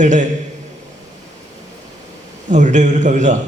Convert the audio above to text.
അവരുടെ ഒരു കവിത.